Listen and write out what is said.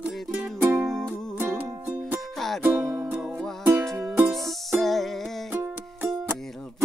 With you. I don't know what to say. It'll be.